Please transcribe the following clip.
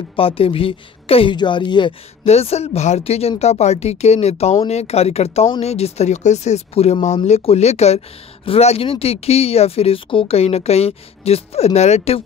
बातें भी कही जा रही है। दरअसल भारतीय जनता पार्टी के नेताओं ने, कार्यकर्ताओं ने जिस तरीके से इस पूरे मामले को लेकर राजनीति की या फिर इसको कहीं ना कहीं जिस नैरेटिव।